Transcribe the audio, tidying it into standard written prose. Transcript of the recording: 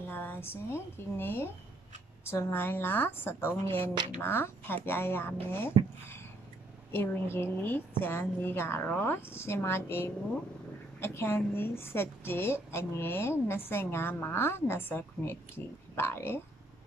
လာပါရှင်။ဒီနေ့ဇွန်လ13ရက်နေ့မှာဖတ်ပြရမယ်။ဧဝံဂေလိကျမ်းလေးကတော့ရှင်မဿဲအခန်းကြီး11အငယ်25မှ29ထိဖြစ်ပါတယ်။